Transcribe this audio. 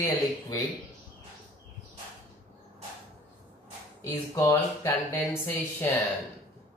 A liquid is called condensation.